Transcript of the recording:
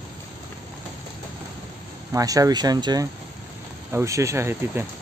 माशा विषांचे अवशेष आहे तिथे.